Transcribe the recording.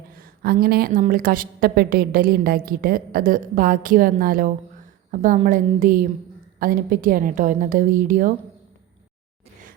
അങ്ങനെ നമ്മൾ കഷ്ടപ്പെട്ട് ഇഡ്ഡലി ഉണ്ടാക്കിയിട്ട് അത് ബാക്കി വന്നാലോ, അപ്പോൾ നമ്മൾ എന്ത് ചെയ്യും? അതിനെപ്പറ്റിയാണ് കേട്ടോ ഇന്നത്തെ വീഡിയോ.